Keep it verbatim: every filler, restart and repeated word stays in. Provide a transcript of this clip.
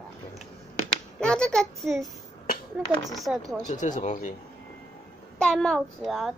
然后这个紫，那个紫色拖鞋。这这是什么东西？戴帽子啊。